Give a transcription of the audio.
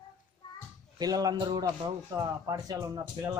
పిల్లలందరూ కూడా ప్రభుత్వ పాఠశాల ఉన్న పిల్లల.